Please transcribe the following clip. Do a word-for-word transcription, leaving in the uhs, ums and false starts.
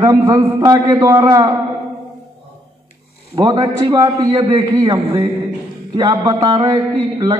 कदम संस्था के द्वारा बहुत अच्छी बात ये देखी हमने कि आप बता रहे कि।